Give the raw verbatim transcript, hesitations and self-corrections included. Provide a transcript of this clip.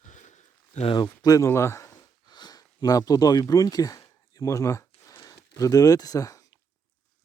Е, Вплинула на плодові бруньки, і можна придивитися.